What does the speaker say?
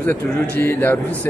Je vous ai toujours dit, la Russie,